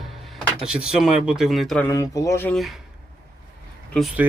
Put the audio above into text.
Значить, все має бути в нейтральному положенні. Тут стоять.